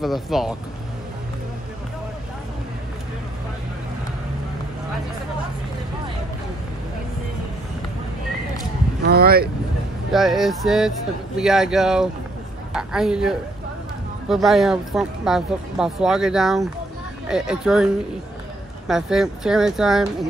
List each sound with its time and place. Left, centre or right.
0.0 s a woman's voice: centre
9.0 s speech: right
10.1 s a woman's voice: centre
18.9 s a woman's voice: centre